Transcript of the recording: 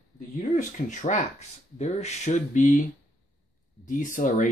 The uterus contracts, there should be deceleration.